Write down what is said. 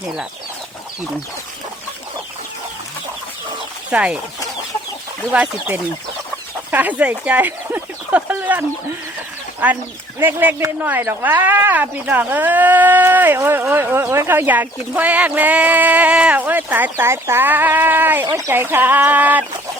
นี่ล่ะ กิน ใส่ หรือว่าสิเป็น ค่าใช้จ่ายในครัวเรือน อันเล็กๆน้อยๆดอกว่า พี่น้องเอ้ย โอ้ยโอ้ยโอ้ยโอ้ย เขาอยากกินพอแห้งแล้ว โอ้ย ตายตายตาย โอ้ย ใจขาด